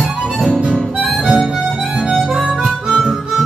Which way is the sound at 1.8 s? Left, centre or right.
Centre.